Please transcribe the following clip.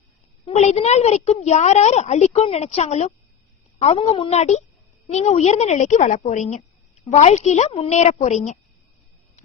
உங்களை இது நாள் வரைக்கும் யார் யாரு அழிக்கும்னு நினைச்சாங்களோ அவங்க முன்னாடி நீங்க உயர்ந்த நிலைக்கு வர போறீங்க, வாழ்க்கையில முன்னேற போறீங்க.